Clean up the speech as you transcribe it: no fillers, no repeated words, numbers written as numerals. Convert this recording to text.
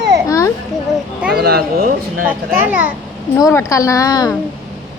ఆ? తగలాకు చిన్న. నోరు పట్టుకాలనా?